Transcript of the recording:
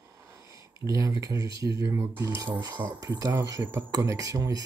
Lien avec un justice mobile, ça on fera plus tard. J'ai pas de connexion ici.